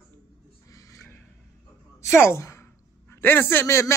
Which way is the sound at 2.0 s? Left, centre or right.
Left.